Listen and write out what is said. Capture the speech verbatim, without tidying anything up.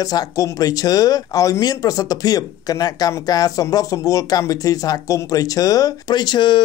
សហគមន៍ព្រៃឈើឲ្យមានប្រសិទ្ធភាព។ គណៈកម្មការសម្របសម្រួលកម្មវិធីសហគមន៍ព្រៃឈើព្រៃឈើ។